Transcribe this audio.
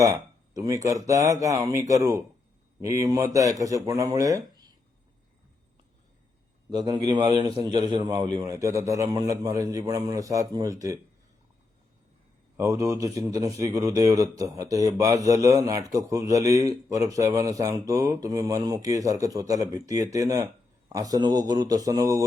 तुम्ही करता का आम्ही करू? ही हिंमत आहे. कशा कोणामुळे? गगनगिरी महाराज आणि संचारेश्वर माऊलीमुळे. त्यात आता रमणनाथ महाराजांची पण आम्हाला साथ मिळते. अवधूत चिंतन श्री गुरुदेव दत्त. आता हे बाद झालं, नाटकं खूप झाली. परब साहेबांना सांगतो, तुम्ही मनमुखी सारखं स्वतःला भीती येते ना, असं नको करू, तसं नको करू.